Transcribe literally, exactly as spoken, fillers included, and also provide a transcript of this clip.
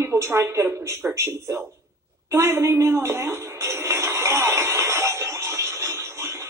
People trying to get a prescription filled. Can I have an amen on that? Yeah.